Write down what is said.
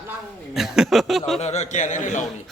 นั่งนี่แม่ เราแล้วเด้อแก้ได้เรานี่